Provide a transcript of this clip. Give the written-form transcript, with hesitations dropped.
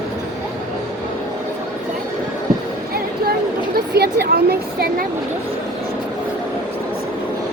Çok güzel. Evet, burada fiyatı almak isteyenler budur.